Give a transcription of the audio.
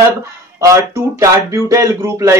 have two tert-butyl group like